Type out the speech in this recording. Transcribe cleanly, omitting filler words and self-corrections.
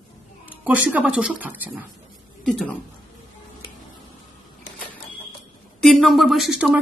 কোষিকা বা চোষক থাকছে না। দ্বিতীয় নম্বর। 3 নম্বর বৈশিষ্ট্য আমরা